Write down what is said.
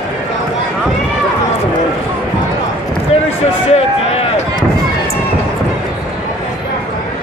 Finish your shit, Dad.